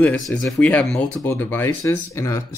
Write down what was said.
This is if we have multiple devices in a